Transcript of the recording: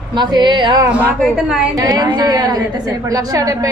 మాకు న్యాయం చేయాలి. 1,70.